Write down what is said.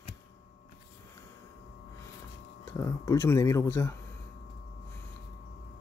자, 뿔 좀 내밀어 보자.